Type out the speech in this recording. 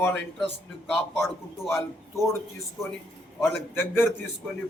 వాళ్ళ ఇంట్రెస్ట్ని కాపాడుకుంటూ వాళ్ళ తోడు తీసుకొని వాళ్ళ దగ్గర తీసుకొని.